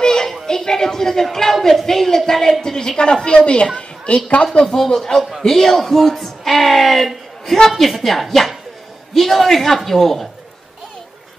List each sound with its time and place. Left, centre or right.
0.0 s music: left
0.5 s a woman's voice: centre; by 3.6 s left
3.7 s a sound: left
4.9 s a woman's voice: centre